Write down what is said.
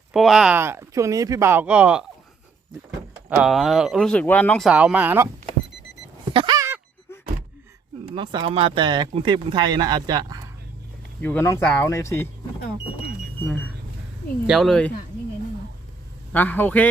เพราะว่าช่วงนี้พี่บ่าวก็ รู้สึกว่าน้องสาวมาเนาะ น้องสาวมาแต่กรุงเทพกรุงไทยนะ อาจจะอยู่กับน้องสาวใน FC ออก แจ๋วเลย นี่ไงนั่นไง อ่ะโอเค